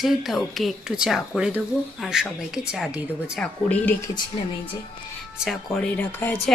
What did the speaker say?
তা ওকে একটু চা করে দেবো আর সবাইকে চা দিয়ে দেবো। চা করেই রেখেছিলাম, এই যে চা করে রাখা আছে।